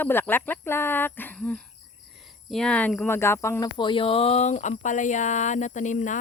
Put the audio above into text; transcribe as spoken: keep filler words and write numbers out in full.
Bulaklak, laklak. Yan, gumagapang na po yung ampalaya na tanim na.